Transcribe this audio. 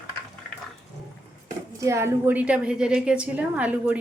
যে আলু বড়িটা ভেজে রেখেছিলাম, আলু বড়ি।